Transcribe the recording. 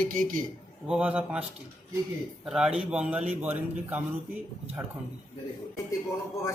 কি কি? উপভাষা পাঁচটি। কি কি? রাঢ়ী, বঙ্গালী, বরেন্দ্রী, কামরূপী, ঝাড়খণ্ডী। Very good. কোন উপভাষা?